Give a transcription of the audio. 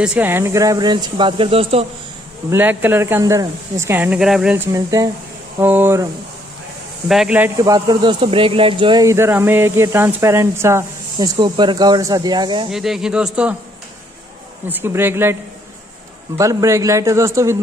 इसके hand grab rails की बात करें दोस्तों, ब्लैक कलर के अंदर इसके hand grab rails मिलते हैं। और बैक लाइट की बात करूँ दोस्तों, ब्रेक लाइट जो है इधर हमें एक ये ट्रांसपेरेंट सा इसके ऊपर कवर सा दिया गया। ये देखिए दोस्तों, इसकी brake light bulb brake light है दोस्तों, विद।